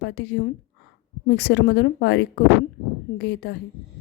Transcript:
घेऊन मिक्सरमधून बारीक करून घेत आहे.